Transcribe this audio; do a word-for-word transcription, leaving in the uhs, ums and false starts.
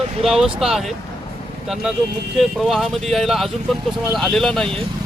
दुरावस्था आहे. त्यांना जो मुख्य प्रवाहामध्ये यायला अजून पण तो समाज आलेला नाही आहे.